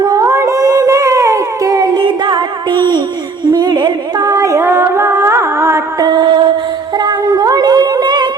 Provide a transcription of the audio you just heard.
रांगोळीने केली दाटी, मिळेल पायवाट. रांगोळीने.